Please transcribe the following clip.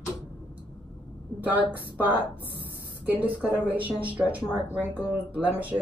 Dark spots, skin discoloration, stretch mark, wrinkles, blemishes.